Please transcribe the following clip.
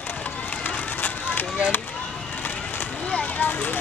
Xuống nhanh.